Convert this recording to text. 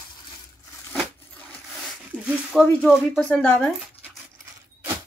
जिसको भी जो भी पसंद आवे।